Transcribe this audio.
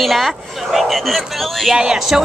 Yeah, show